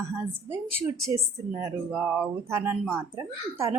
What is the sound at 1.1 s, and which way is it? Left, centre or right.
A woman's voice, centre.